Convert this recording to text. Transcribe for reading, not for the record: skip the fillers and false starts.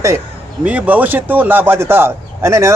మీ భవిష్యత్తు నా బాధ్యత అనే.